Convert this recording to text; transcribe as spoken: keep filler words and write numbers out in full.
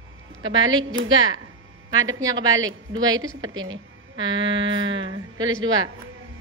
Kebalik juga. Ngadepnya kebalik. Dua itu seperti ini. Nah, tulis dua.